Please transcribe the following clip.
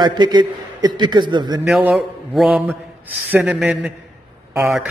I pick it, it's because of the vanilla, rum, cinnamon,